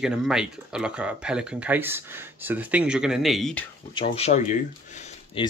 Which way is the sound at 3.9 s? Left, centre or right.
Left.